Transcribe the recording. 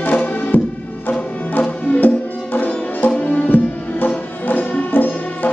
(no speech)